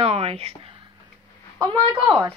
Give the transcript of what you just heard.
Nice. Oh my god.